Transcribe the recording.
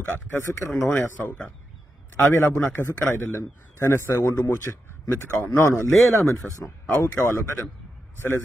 ከፍቅር እንደሆነ ያስታውቃል። አቤል አቡና ከፍቅር አይደለም ተነሰ ወንድሞችህ የምትቃወም፣ no፣ ሌላ መንፈስ ነው። አውቄዋለሁ በደንብ። ስለዚህ።